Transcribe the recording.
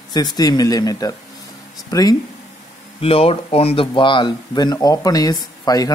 60 mm. Spring load on the valve when open is 500.